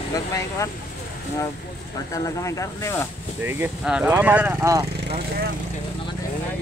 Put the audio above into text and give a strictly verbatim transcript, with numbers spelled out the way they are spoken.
Gagmay ko kan. Nga palitan lang gamay karne ba. Sige. Ah, Salamat. Ah.